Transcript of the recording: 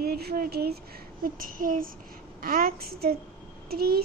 Beautiful trees with his axe. The three